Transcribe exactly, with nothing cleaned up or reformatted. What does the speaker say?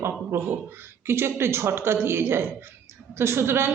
অপগ্রহ কিছু একটা ঝটকা দিয়ে যায়। তো সুতরাং।